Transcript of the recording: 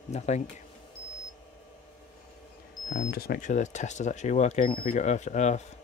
Nothing. And just make sure the tester's actually working. If we go earth to earth,